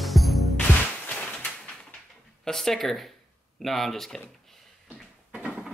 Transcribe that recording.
A sticker. No, I'm just kidding.